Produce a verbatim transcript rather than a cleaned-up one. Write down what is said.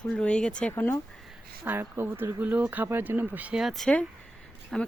ফুল রয়ে গেছে এখনো। আর কবুতরগুলো খাবারের জন্য বসে আছে। আমি।